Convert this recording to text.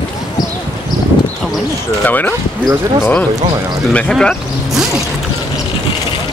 Está bueno. ¿Está bueno? Oh. ¿Me dejas probar?